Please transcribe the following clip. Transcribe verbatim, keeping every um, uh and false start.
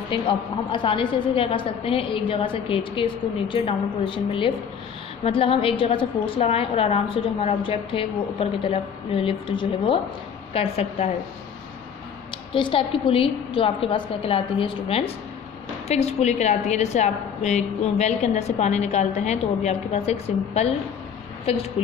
Up. हम आसानी से इसे क्या कर सकते हैं, एक जगह से खींच के इसको नीचे डाउन पोजीशन में लिफ्ट, मतलब हम एक जगह से फोर्स लगाएं और आराम से जो हमारा ऑब्जेक्ट है वो ऊपर की तरफ लिफ्ट जो है वो कर सकता है। तो इस टाइप की पुली जो आपके पास क्या कहलाती है स्टूडेंट्स, फिक्स्ड पुली कहलाती है। जैसे आप वेल के अंदर से पानी निकालते हैं तो वो भी आपके पास एक सिंपल फिक्स्ड पुली।